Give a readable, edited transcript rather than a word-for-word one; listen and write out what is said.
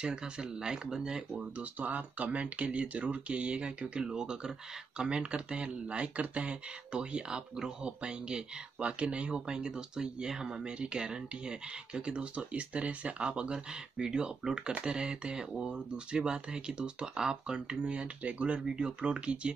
अच्छे खासे लाइक बन जाए। और दोस्तों आप कमेंट के लिए ज़रूर कहिएगा, क्योंकि लोग अगर कमेंट करते हैं, लाइक करते हैं तो ही आप ग्रो हो पाएंगे, बाकी नहीं हो पाएंगे दोस्तों, ये हम मेरी गारंटी है। क्योंकि दोस्तों इस तरह से आप अगर वीडियो अपलोड करते रहते हैं। और दूसरी बात है कि दोस्तों आप continue and regular video upload कीजिए।